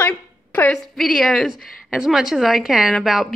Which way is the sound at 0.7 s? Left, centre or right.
Centre.